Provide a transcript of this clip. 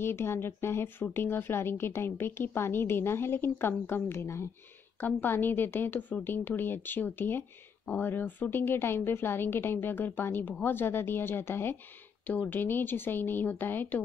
ये ध्यान रखना है फ्रूटिंग और फ्लावरिंग के टाइम पे कि पानी देना है लेकिन कम कम देना है। कम पानी देते हैं तो फ्रूटिंग थोड़ी अच्छी होती है, और फ्रूटिंग के टाइम पे, फ्लावरिंग के टाइम पे अगर पानी बहुत ज़्यादा दिया जाता है तो ड्रेनेज सही नहीं होता है, तो।